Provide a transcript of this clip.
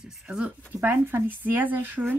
Also die beiden fand ich sehr, sehr schön.